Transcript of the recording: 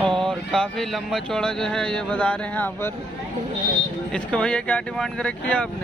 और काफ़ी लंबा चौड़ा जो है ये बता रहे हैं यहाँ पर। इसको भैया क्या डिमांड कर रखी है आपने?